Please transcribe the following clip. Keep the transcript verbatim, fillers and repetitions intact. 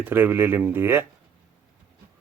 Getirebilelim diye.